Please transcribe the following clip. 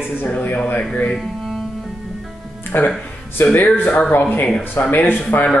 This isn't really all that great. Okay, so there's our volcano. So I managed to find